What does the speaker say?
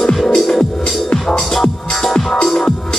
(no speech)